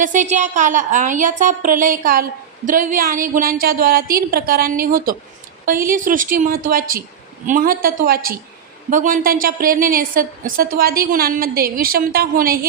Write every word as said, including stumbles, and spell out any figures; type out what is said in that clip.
तसेच या काला याचा प्रलयकाल द्रव्य आणि गुणांच्या द्वारा तीन प्रकारांनी होतो. पहिली सृष्टी महत्त्वाची महत्त्वाची. भगवंताच्या प्रेरणेने सत सत्वादी गुणांमध्ये विषमता होणे हे.